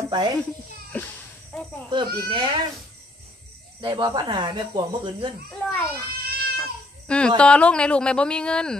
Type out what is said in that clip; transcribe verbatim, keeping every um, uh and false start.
ไป เพิ่มอีกแน่ ได้บ่พันหาแม่กวงบ่อื่นเงิน อืมต่อลงในลูกแม่บ่มีเงิน